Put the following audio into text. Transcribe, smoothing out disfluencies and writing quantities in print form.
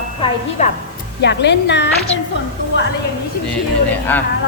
ใครที่แบบอยากเล่นน้ำเป็นส่วนตัวอะไรอย่างนี้ชิลๆอะไรอย่างเงี้ยนะคะ